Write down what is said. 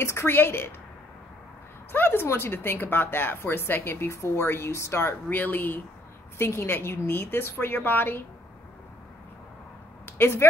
It's created. So I just want you to think about that for a second before you start really thinking that you need this for your body. It's very